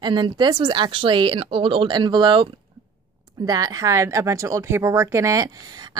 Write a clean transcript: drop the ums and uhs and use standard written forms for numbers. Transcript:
And then this was actually an old, old envelope that had a bunch of old paperwork in it.